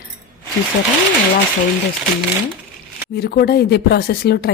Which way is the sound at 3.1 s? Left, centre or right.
Left.